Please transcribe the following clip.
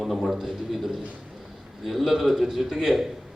ಮಾಡ್ತಾ ಇದ್ದೀವಿ. ಇದರ ಎಲ್ಲದರ ಜೊತೆ ಜೊತೆಗೆ.